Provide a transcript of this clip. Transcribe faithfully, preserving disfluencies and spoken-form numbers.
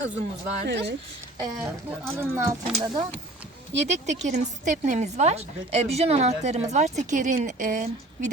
Gazımız vardır. Evet. Ee, bu halının altında da yedek tekerimiz, stepnemiz var. E, bijon anahtarımız var. Tekerin e,